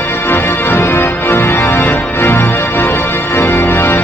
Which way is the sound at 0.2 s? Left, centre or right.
Left.